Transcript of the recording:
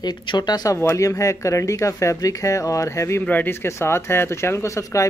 एक छोटा सा वॉल्यूम है, करंडी का फैब्रिक है और हैवी एम्ब्रॉयडरीज के साथ है। तो चैनल को सब्सक्राइब।